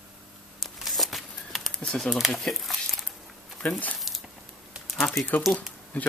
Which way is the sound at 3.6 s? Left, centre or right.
Left.